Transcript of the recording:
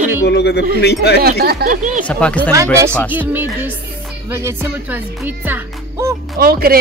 It's a Pakistani breakfast. One day she give me this vegetable, it was bitter. Oh, okay.